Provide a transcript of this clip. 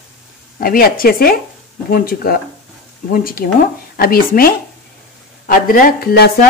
अभी अच्छे से भून चुकी हूँ। अभी इसमें अदरक, लहसुन।